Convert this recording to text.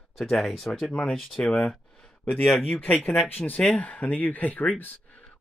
today. So I did manage to, with the UK connections here and the UK groups,